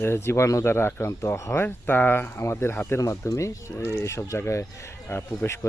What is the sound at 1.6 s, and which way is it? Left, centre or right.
Speech, left.